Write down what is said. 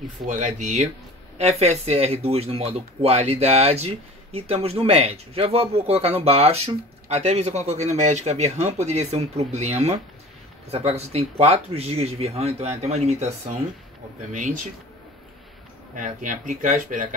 Em Full HD, FSR 2 no modo qualidade e estamos no médio. Já vou colocar no baixo. Até mesmo quando eu coloquei no médio que a VRAM poderia ser um problema. Essa placa só tem 4 GB de VRAM, então ela tem uma limitação, obviamente. Quem aplicar, esperar.